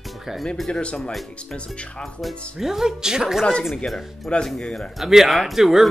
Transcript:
Okay. Maybe get her some like expensive chocolates. Really? What else are you gonna get her? What else are you gonna get her? I mean, dude, we're